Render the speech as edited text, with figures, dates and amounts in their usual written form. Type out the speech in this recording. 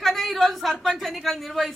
ఈరోజు సర్పంచ్ ఎన్నికలు నిర్వహిస్తున్నారు.